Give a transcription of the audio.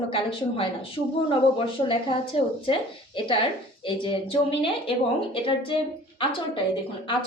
Collection হয় না। শুভ নববর্ষ লেখা আছে হচ্ছে এটার এই যে জমিনে, এবং এটার যে আঁচলটাই দেখুন।